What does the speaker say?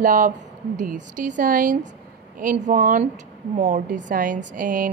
Love these designs and want more designs and